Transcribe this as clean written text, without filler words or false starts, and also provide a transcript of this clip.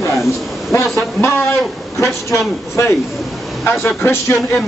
Was that my Christian faith, as a Christian in